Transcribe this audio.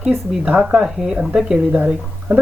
Kiss ವಿಧಾ ಕಾ ಹೇ ಅಂತ ಕೇಳಿದ್ದಾರೆ. ಅಂದರೆ.